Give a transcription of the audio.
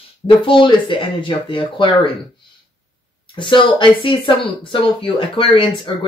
The Fool is the energy of the Aquarian. So I see some of you Aquarians are going